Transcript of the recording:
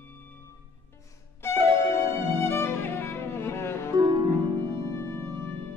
(no speech)